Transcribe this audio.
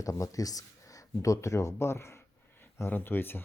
Там на тиск до 3 бар гарантується.